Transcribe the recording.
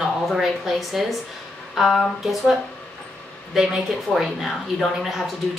All the right places. Guess what? They make it for you now. You don't even have to do